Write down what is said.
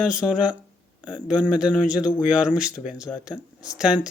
Sonra dönmeden önce de uyarmıştı beni zaten. Stent.